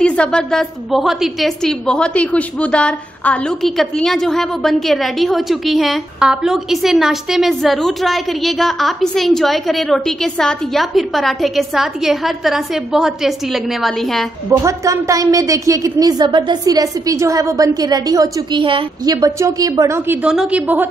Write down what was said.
ज़बरदस्त, बहुत ही टेस्टी, बहुत ही खुशबूदार आलू की कतलियां जो हैं वो बन के रेडी हो चुकी हैं। आप लोग इसे नाश्ते में ज़रूर ट्राई करिएगा। आप इसे एंजॉय करें रोटी के साथ या फिर पराठे के साथ। ये हर तरह से बहुत टेस्टी लगने वाली हैं। बहुत कम टाइम में देखिए कितनी ज़बरदस्त सी रेसिपी जो है वो बन के रेडी हो चुकी है। ये बच्चों की, बड़ों की, दोनों की बहुत